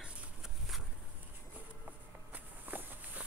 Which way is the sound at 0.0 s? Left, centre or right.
Centre.